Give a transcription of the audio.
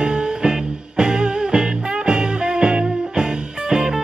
(no speech)